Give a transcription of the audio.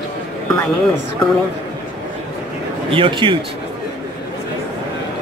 My name is Spoony. You're cute.